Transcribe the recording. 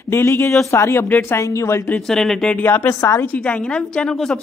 Daily के जो सारी अपडेट्स आएंगी वर्ल्ड ट्रिप से रिलेटेड, यहाँ पे सारी चीजें आएंगी ना। चैनल को।